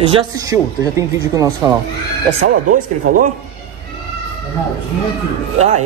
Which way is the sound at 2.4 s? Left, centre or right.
Right.